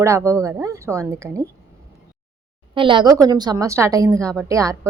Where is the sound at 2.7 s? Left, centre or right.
Right.